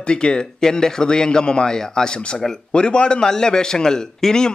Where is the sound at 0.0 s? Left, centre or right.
Left.